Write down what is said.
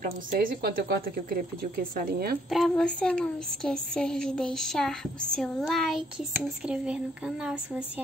Pra vocês, enquanto eu corto aqui, eu queria pedir o que, Sarinha? Pra você não esquecer de deixar o seu like, se inscrever no canal se você